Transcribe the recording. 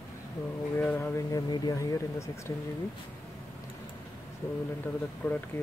So we are having a media here in the 16 GB. So we'll enter the product key.